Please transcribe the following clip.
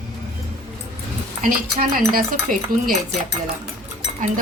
आणि एक छान अंडा असं फेटून घ्यायचं आहे आपल्याला. अंडा.